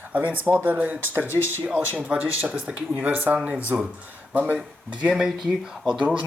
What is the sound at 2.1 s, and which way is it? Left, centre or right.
Speech, right.